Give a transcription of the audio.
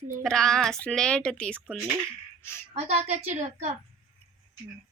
Slate తీసుకుంది. అక్క, అక్క, చూడు అక్క.